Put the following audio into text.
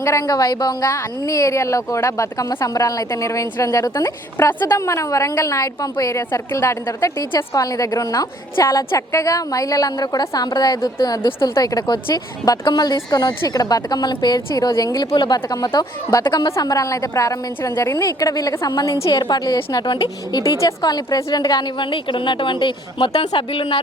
అంగరంగ వైభవంగా అన్ని ఏరియాల్లో కూడా బతుకమ్మ సంబరాలను అయితే నిర్వహించడం జరుగుతుంది. ప్రస్తుతం మనం వరంగల్ నాయుడు పంపు ఏరియా సర్కిల్ దాటిన తర్వాత టీచర్స్ కాలనీ దగ్గర ఉన్నాం. చాలా చక్కగా మహిళలందరూ కూడా సాంప్రదాయ దుస్తులతో ఇక్కడికి వచ్చి బతుకమ్మలు తీసుకొని వచ్చి ఇక్కడ బతుకమ్మలను పేర్చి ఈరోజు ఎంగిలిపూల బతుకమ్మతో బతుకమ్మ సంబరాలను అయితే ప్రారంభించడం జరిగింది. ఇక్కడ వీళ్ళకి సంబంధించి ఏర్పాట్లు చేసినటువంటి ఈ teachers colony president కానివ్వండి, ఇక్కడ ఉన్నటువంటి మొత్తం సభ్యులు ఉన్నారు.